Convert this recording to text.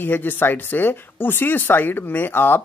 है जिस साइड से, उसी साइड में आप।